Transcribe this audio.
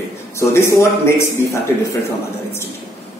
So this is what makes BFactory different from other institutes.